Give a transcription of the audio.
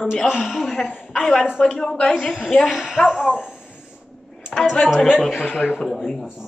Mere. Uha. Ej, hvor er det frygteligt. Hvorfor gør I det? Ja. Au, au. Ej, Prøv ikke at få det i øjnene og sådan.